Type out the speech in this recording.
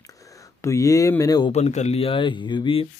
तो ये मैंने ओपन कर लिया है ह्यूबी।